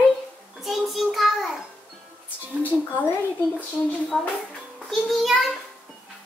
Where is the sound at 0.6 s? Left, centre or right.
Centre.